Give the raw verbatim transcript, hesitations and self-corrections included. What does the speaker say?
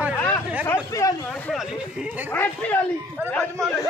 Happy Holi, happy Holi.